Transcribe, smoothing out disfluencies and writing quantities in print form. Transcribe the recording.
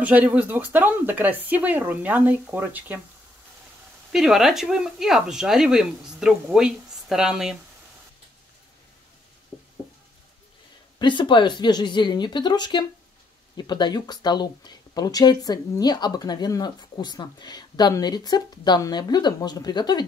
Обжариваю с двух сторон до красивой румяной корочки. Переворачиваем и обжариваем с другой стороны. Присыпаю свежей зеленью петрушки и подаю к столу. Получается необыкновенно вкусно. Данный рецепт, данное блюдо можно приготовить.